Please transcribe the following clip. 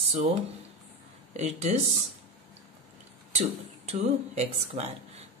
So it is 2x square.